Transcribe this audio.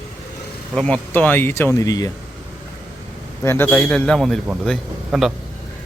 ഇവിടെ മൊത്തം ആ ഈച്ച വന്നിരിക്കുക. എന്റെ തൈയിലെല്ലാം വന്നിരിപ്പുണ്ട്. ദേ കണ്ടോ.